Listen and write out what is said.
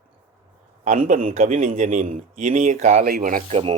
அன்பன் கவிநெஞ்சனின் இனிய காலை வணக்கமும்.